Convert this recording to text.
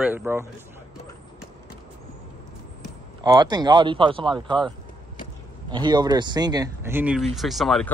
Bro. Oh, I think all these probably somebody's car. And he over there singing, and he need to be fixing somebody's car.